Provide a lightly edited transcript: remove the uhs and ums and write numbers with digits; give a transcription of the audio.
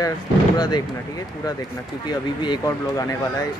पूरा देखना, ठीक है, पूरा देखना, क्योंकि अभी भी एक और ब्लॉग आने वाला है।